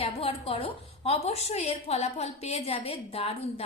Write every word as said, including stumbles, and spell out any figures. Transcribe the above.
ব্যবহার করো, অবশ্যই এর ফলাফল পেয়ে যাবে দারুণ।